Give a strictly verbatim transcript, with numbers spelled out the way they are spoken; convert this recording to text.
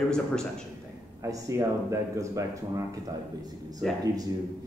It was a perception thing. I see how that goes back to an archetype, basically. So Yeah. it gives you.